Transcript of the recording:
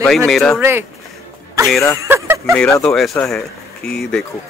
भाई मेरा तो ऐसा है कि देखो।